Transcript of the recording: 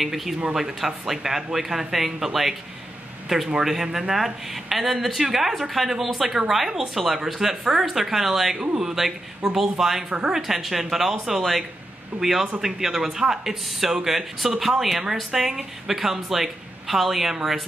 But he's more of like the tough, like bad boy kind of thing, but like there's more to him than that. And then the two guys are kind of almost like a rivals to lovers, because at first they're kind of like, ooh, like we're both vying for her attention, but also like we also think the other one's hot. It's so good. So the polyamorous thing becomes like polyamorous.